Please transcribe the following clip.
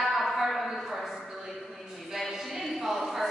A part of the course really cleanly, but she didn't fall apart.